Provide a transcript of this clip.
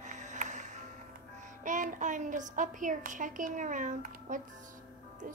And I'm just up here checking around. What's this?